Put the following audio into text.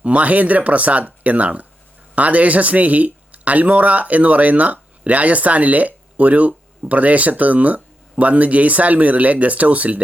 മഹേന്ദ്ര പ്രസാദ് എന്നാണ്. ആ ദേശസ്നേഹി അൽമോറ എന്ന് പറയുന്ന രാജസ്ഥാനിലെ ഒരു പ്രദേശത്ത് നിന്ന് വന്ന് ജയ്സാൽമീറിലെ ഗസ്റ്റ് ഹൗസിൻ്റെ